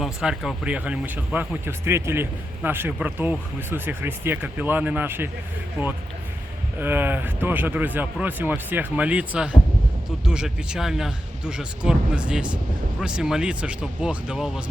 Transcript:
С Харькова приехали мы сейчас в Бахмуте, встретили наших братов в Иисусе Христе, капелланы наши. Вот. Тоже, друзья, просим во всех молиться. Тут дуже печально, дуже скорбно здесь. Просим молиться, чтобы Бог давал возможность.